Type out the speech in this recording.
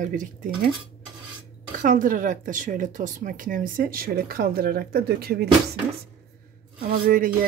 Biriktiğini kaldırarak da şöyle tost makinemizi şöyle kaldırarak da dökebilirsiniz. Ama böyle yer.